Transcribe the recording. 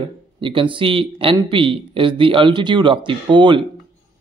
You can see NP is the altitude of the pole.